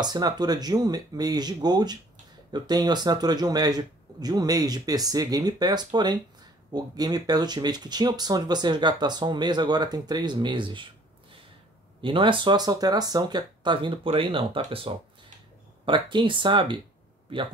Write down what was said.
Assinatura de um mês de Gold, eu tenho assinatura de um mês de PC Game Pass, porém o Game Pass Ultimate, que tinha a opção de você resgatar só um mês, agora tem 3 meses. E não é só essa alteração que está vindo por aí não, tá, pessoal? Para quem sabe e